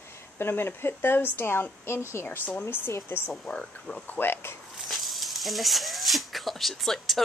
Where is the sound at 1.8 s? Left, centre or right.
Left.